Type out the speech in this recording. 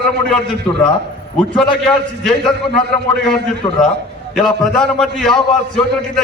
మోడీ గారు తిడుతుర్రా? ఉజ్వల గ్యాస్ చేసేందుకు నరేంద్ర మోడీ గారు తిడుతుర్రా? ఇలా ప్రధానమంత్రి ఆవాస్ యోజన కింద.